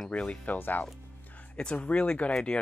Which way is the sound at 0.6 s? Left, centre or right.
Left.